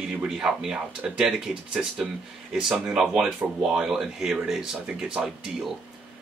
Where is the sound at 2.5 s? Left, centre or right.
Centre.